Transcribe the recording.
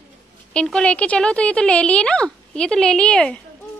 इनको लेके चलो। तो ये तो ले लिए ना, ये तो ले लिए।